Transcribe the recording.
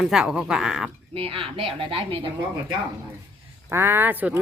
เช้าเขาก็อาบ แม่อาบแล้วแล้วได้แม่จะ มันก็เจ้า ป้าสุด